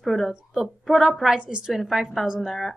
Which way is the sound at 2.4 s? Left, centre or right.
Centre.